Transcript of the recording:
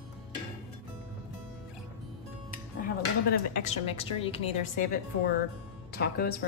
I have a little bit of extra mixture. You can either save it for tacos for